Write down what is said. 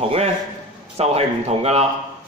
同咧，就係唔同㗎啦。